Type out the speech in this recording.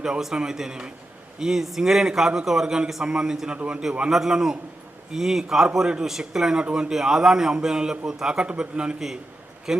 అవసరమైతేనేమి, ఈ సింగరేణి కార్మిక వర్గానికి సంబంధించినటువంటి వనరులను ఈ కార్పొరేట్ శక్తులైనటువంటి ఆదాని అంబానీలకు తాకట్టు పెట్టడానికి కేంద్ర.